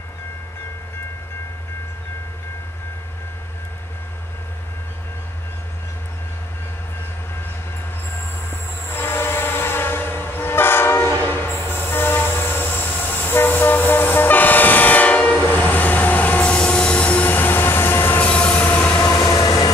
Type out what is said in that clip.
(no speech)